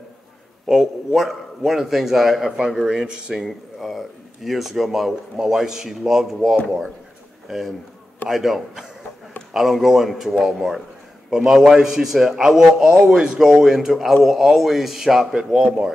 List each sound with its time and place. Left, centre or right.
0.7 s speech: centre
3.4 s a man's voice: centre
15.5 s speech: right